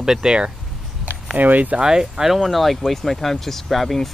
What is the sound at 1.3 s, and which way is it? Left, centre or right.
Speech, right.